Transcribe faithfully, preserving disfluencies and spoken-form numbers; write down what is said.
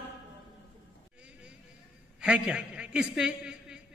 है क्या, इस पे।